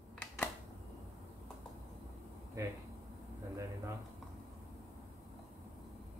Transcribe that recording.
Okay, and then.